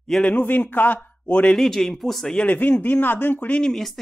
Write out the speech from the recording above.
Ele nu vin ca o religie impusă, ele vin din adâncul inimii. Este